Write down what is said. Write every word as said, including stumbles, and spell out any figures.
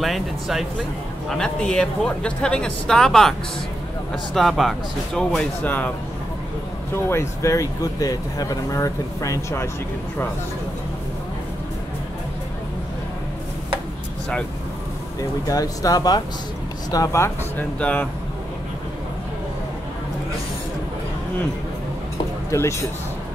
Landed safely. I'm at the airport. I'm just having a Starbucks. A Starbucks. It's always, uh, it's always very good there to have an American franchise you can trust. So there we go, Starbucks, Starbucks, and uh, mm, delicious.